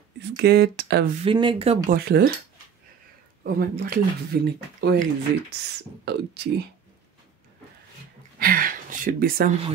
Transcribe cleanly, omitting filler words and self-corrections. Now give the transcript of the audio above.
Is get a vinegar bottle. Oh, my bottle of vinegar. Where is it? Ouchie. Should be somewhere.